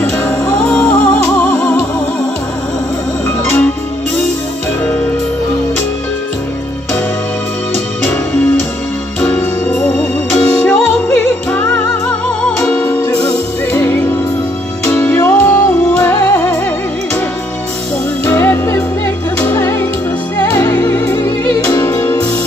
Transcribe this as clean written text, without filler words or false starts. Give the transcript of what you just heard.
So show me how to do things your way. Don't let me make the same mistake.